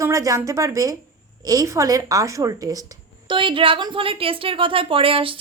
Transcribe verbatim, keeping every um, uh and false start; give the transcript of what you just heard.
তোমরা জানতে পারবে এই ফলের আসল টেস্ট। তো এই ড্রাগন ফলের টেস্টের কথায় পরে আসছি।